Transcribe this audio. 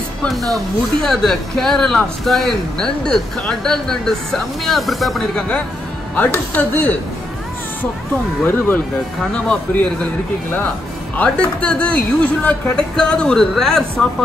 பண்ண முடியாத கேரளா ஸ்டைல் நண்டு, கடல் நண்டு செம்மையா ப்ரிப்பேர் பண்ணிருக்காங்க. அடுத்தது சொத்தம் வறுவலுங்க. கனவா பிரியர்கள் இருக்கீங்களா? அடுத்தது யூஸ்வலா கிடைக்காத ஒரு ரேர் சாப்பாடு.